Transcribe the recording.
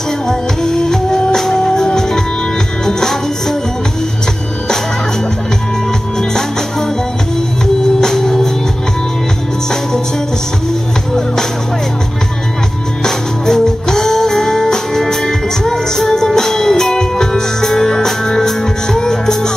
千万里路，我踏遍所有泥土，我穿过破烂衣服，一切都觉得幸福。如果我悄悄的没有呼吸，谁跟？